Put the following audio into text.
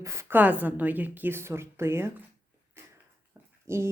Вказано, які сорти. І